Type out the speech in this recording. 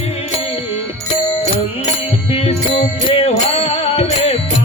संती सुखे व्हावे.